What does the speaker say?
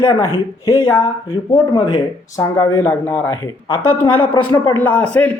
नाहीत हे या रिपोर्टमध्ये सांगावे लागणार आहे. आता तुम्हाला प्रश्न पडला असेल.